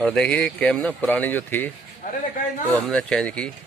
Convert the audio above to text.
और देखिए कैम ना पुरानी जो थी वो हमने चेंज की।